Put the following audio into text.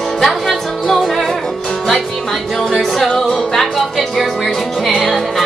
That handsome loner might be my donor, so back off, get yours where you can.